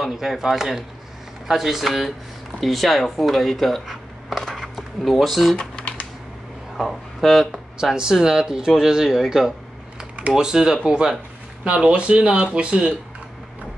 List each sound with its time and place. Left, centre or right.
0.0 s speech: centre
5.6 s typing: left
6.8 s speech: centre; by 12.9 s right